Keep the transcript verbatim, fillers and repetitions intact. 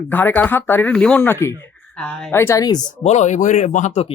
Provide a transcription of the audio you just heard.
ঘাড়ে কার হাত? তার এটা লিমন নাকি? এই চাইনিজ, বলো এই বইয়ের মাহাত্ম্য কি?